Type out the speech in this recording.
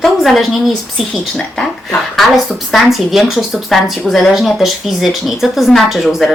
To uzależnienie jest psychiczne, tak? Tak. Ale substancje, większość substancji uzależnia też fizycznie. I co to znaczy, że uzależnia?